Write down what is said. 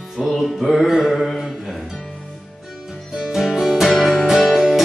Full of bourbon.